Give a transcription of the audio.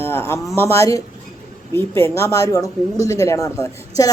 അമ്മമാർ ഈ പെങ്ങന്മാരുമാണ് കൂടുതലും കല്യാണം നടത്തുന്നത്. ചില.